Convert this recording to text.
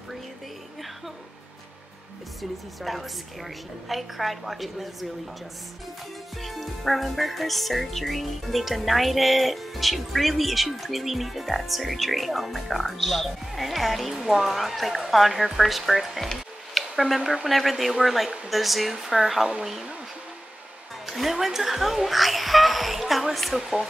Breathing. As soon as he started That was scary. I cried watching those really just. Remember her surgery? They denied it. She really needed that surgery. Oh my gosh. And Addie walked like on her first birthday. Remember whenever they were like the zoo for Halloween? And they went to Hawaii. That was so cool.